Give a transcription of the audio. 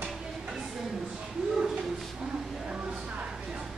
This thing was huge. It was funky. I was.